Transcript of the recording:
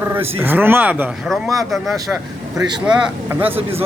Російська. Громада. Громада наша прийшла, а нас обізвала.